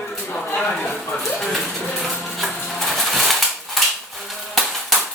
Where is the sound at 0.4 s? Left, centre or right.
Left.